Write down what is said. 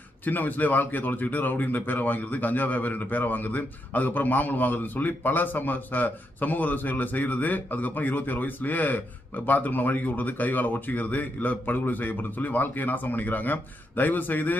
சின்ன வயசுலேயே வாழ்க்கையை தொலைச்சிக்கிட்டு ரவுடின்ற பேரை வாங்குறது, கஞ்சா வியாபாரின்ற பேரை வாங்குறது, அதுக்கப்புறம் மாமூல் வாங்குறதுன்னு சொல்லி பல சமூக செயல்களை செய்யறது. அதுக்கப்புறம் 26 வயசுலயே பாத்ரூம்ல வழுக்கி விடுறது, கை காலை ஒச்சிக்கிறது, இல்ல படுகொலை செய்யப்படுதுன்னு சொல்லி வாழ்க்கையை நாசம் பண்ணிக்கிறாங்க. தயவு செய்து.